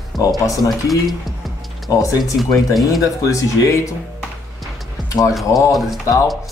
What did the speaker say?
Ó, passando aqui, ó, 150 ainda, ficou desse jeito. Ó, as rodas e tal.